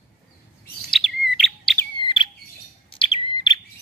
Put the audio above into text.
(no speech)